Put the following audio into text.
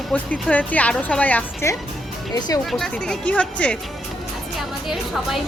উপস্থিত হয়েছি, আরও সবাই আসছে, এসে উপস্থিত। কি হচ্ছে? আজকে আমাদের সবাই।